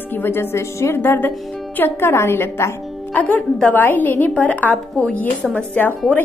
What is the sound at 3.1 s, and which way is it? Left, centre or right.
A woman's voice, left.